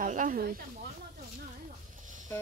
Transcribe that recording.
Loj heev.